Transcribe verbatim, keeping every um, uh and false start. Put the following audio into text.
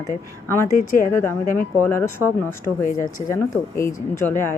আমাদের যে এত দামি দামি কল আরও সব নষ্ট হয়ে যাচ্ছে জানো তো এই জলে।